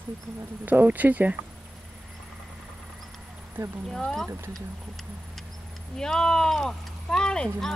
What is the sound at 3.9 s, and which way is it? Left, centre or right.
Speech, centre.